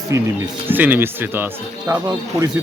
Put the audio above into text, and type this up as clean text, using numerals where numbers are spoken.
চিনি মিশ্রিত। চিনি মিশ্রিত আছে। তারপর পরিচিত।